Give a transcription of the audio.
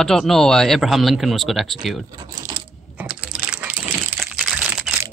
I don't know. Abraham Lincoln was good executed.